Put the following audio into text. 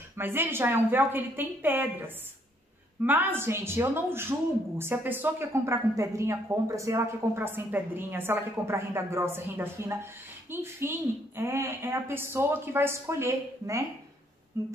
Mas ele já é um véu que ele tem pedras. Mas, gente, eu não julgo. Se a pessoa quer comprar com pedrinha, compra. Se ela quer comprar sem pedrinha, se ela quer comprar renda grossa, renda fina. Enfim, é a pessoa que vai escolher, né?